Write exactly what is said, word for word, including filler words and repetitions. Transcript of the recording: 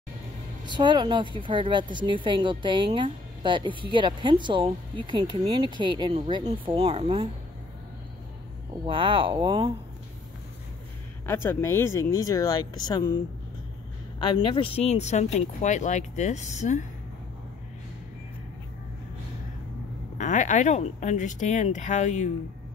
So I don't know if you've heard about this newfangled thing, but if you get a pencil, you can communicate in written form. Wow. That's amazing. These are like some... I've never seen something quite like this. I, I don't understand how you